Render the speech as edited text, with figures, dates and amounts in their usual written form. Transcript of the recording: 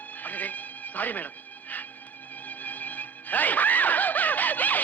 அடடே, sorry madam. ஏய்.